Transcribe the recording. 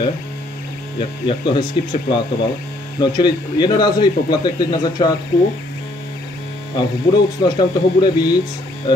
Jak to hezky přeplátoval. No, čili jednorázový poplatek teď na začátku a v budoucnu, až tam toho bude víc,